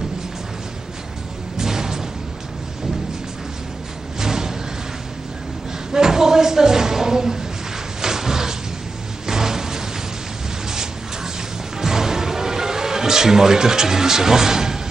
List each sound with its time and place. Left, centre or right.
1.6 s music: centre
4.2 s music: centre
5.9 s a sound: centre
9.2 s music: centre
11.8 s music: centre